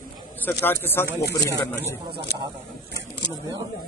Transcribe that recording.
सरकार के साथ कोऑपरेट करना चाहिए।